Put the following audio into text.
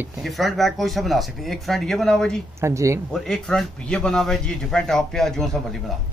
ये front back कोई सा बना सकते हैं। एक फ्रंट ये बना हुआ है जी। हाँ जी। और एक फ्रंट ये बना हुआ है जी, डिपेंड आप पे जो सा मर्जी बना।